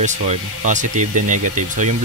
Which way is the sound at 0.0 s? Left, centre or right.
Centre.